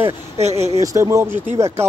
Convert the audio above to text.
Este é o meu objetivo, é